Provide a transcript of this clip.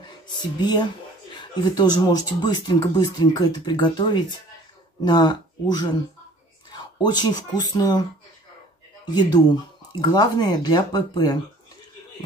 Себе. И вы тоже можете быстренько-быстренько это приготовить на ужин. Очень вкусную еду. И главное, для ПП.